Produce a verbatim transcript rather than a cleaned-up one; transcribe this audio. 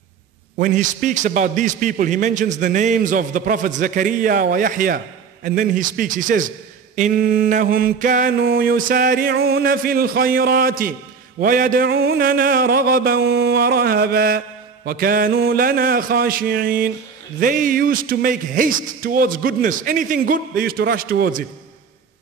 When he speaks about these people, he mentions the names of the Prophet Zakaria wa Yahya. And then he speaks, he says, إِنَّهُمْ كَانُوا يُسَارِعُونَ فِي الْخَيْرَاتِ وَيَدْعُونَنَا رَغَبًا وَرَهَبًا وَكَانُوا لَنَا خَاشِعِينَ. They used to make haste towards goodness. Anything good, they used to rush towards it.